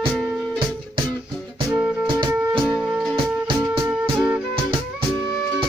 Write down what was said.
(no speech)